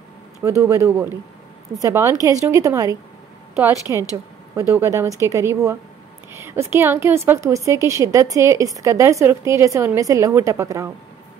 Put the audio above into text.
वो दो बदू बोली। ज़बान खींच लूँगी तुम्हारी। तो आज खींचो। वो दो कदम उसके करीब हुआ। उसकी आंखें उस वक्त गुस्से की शिद्दत से इस कदर सुर्ख थीं जैसे उनमें से लहू टपक रहा हो।